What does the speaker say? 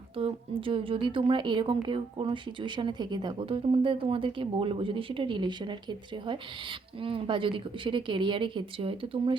তো যদি তোমরা এরকম কেউ কোনো সিচুয়েশানে থেকে থাকো, তো তোমাদেরকে বলবো, যদি সেটা রিলেশনের ক্ষেত্রে হয় বা যদি সেটা কেরিয়ারের ক্ষেত্রে হয়, তো তোমরা।